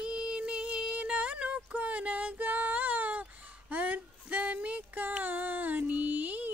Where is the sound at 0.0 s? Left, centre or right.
Centre.